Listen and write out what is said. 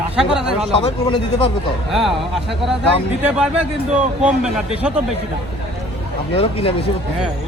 আশা করা যায় ভালো। সবাই কোরবানি দিতে পারবে তো? হ্যাঁ, আশা করা যায় দিতে পারবে, কিন্তু কমবে না, দেশও তো বেশি দাম। আপনারও কিনা বেশি পড়তেছে। হ্যাঁ।